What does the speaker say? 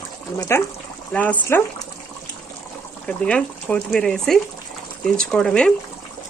అనమాట. లాస్ట్లో కొద్దిగా కొత్తిమీర వేసి దించుకోవడమే.